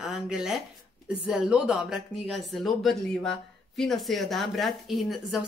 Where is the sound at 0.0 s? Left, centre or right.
Centre.